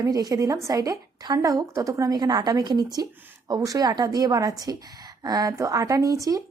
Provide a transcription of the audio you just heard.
আমি রেখে দিলাম সাইডে, ঠান্ডা হোক ততক্ষণ আমি এখানে আটা মেখে নিচ্ছি। অবশ্যই আটা দিয়ে বানাচ্ছি। তো আটা নিয়েছি।